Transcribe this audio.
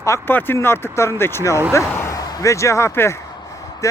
AK Parti'nin artıklarını da içine aldı ve CHP.